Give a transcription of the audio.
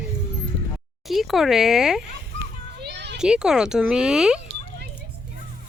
কি করে, কি করো তুমি?